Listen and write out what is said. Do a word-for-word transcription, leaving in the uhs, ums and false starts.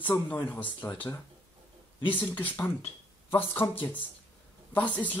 Zum neuen Host, Leute. Wir sind gespannt. Was kommt jetzt? Was ist